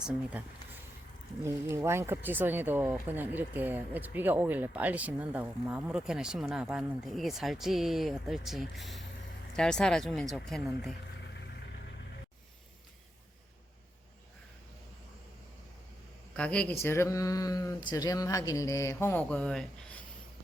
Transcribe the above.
습니다. 이 와인컵 지손이도 그냥 이렇게 어찌 비가 오길래 빨리 심는다고 뭐 아무렇게나 심어놔 봤는데 이게 살지 어떨지 잘 살아주면 좋겠는데. 가격이 저렴하길래 홍옥을.